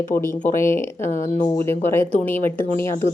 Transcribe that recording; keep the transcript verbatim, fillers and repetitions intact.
പൊടിയും കുറേ നൂലും കുറേ തുണിയും വെട്ട് തുണിയും അതും.